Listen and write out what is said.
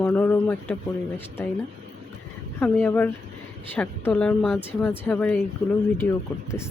মনোরম একটা পরিবেশ, তাই না? আমি আবার শাক তোলার মাঝে মাঝে আবার এইগুলো ভিডিও করতেছি।